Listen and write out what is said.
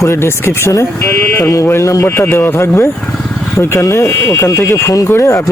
পরে ডেসক্রিপশনে তার মোবাইল নাম্বারটা দেওয়া থাকবে, ওখান থেকে ফোন করে আপনি।